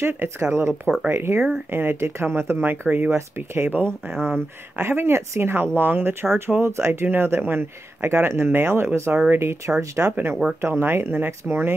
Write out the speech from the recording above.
It's got a little port right here, and it did come with a micro USB cable. I haven't yet seen how long the charge holds. I do know that when I got it in the mail, it was already charged up and it worked all night, and the next morning